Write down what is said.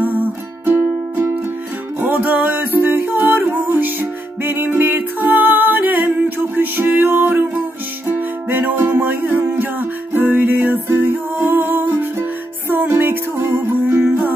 O da özlüyormuş, benim bir tanem çok üşüyormuş. Ben olmayınca öyle yazıyor son mektubunda.